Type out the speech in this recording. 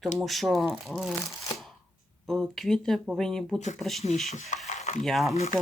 Тому що квіти повинні бути прочніші. Я